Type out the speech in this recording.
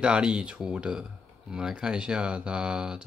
大利出的。我们来看一下它。